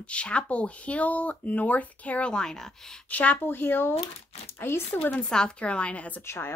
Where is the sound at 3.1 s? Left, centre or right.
Left.